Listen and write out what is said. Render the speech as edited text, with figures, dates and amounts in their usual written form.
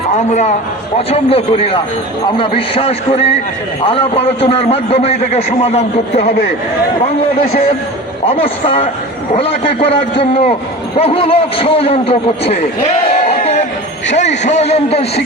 আমরা পছন্দ করি না। আমরা বিশ্বাস করি আলাপ আলোচনার মাধ্যমে এটাকে সমাধান করতে হবে। বাংলাদেশের অবস্থা ঘোলাটে করার জন্য বহু লোক ষড়যন্ত্র করছে, অতএব সেই ষড়যন্ত্রের।